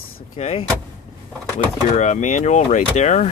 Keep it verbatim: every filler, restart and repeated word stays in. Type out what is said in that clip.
Okay, with your uh, manual right there.